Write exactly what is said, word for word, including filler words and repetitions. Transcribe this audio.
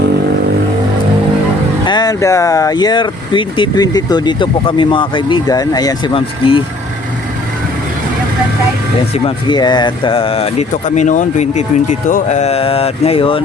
And uh, year twenty twenty-two, dito po kami, mga kaibigan. Ayan si Mamski. Ayan si Mamski at uh, dito kami noon twenty twenty-two at ngayon.